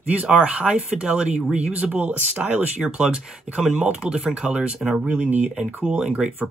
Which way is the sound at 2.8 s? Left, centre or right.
Centre.